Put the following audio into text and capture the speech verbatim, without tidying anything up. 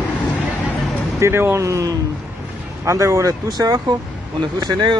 Tiene un... anda con un estuche abajo, un estuche negro.